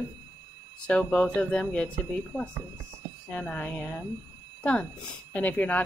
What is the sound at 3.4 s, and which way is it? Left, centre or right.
A woman's voice, centre.